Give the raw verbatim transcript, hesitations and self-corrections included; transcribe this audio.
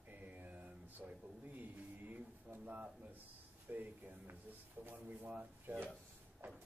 And so I believe, if I'm not mistaken, is this the one we want, Jeff? Yes.